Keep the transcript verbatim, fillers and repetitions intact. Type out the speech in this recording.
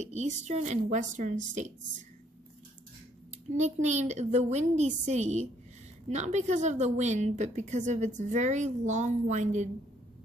Eastern and western states. Nicknamed the Windy City, not because of the wind, but because of its very long-winded.